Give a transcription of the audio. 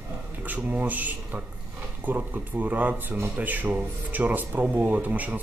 Якщо можеш так коротко твою реакцію на те, що вчора спробували, тому що.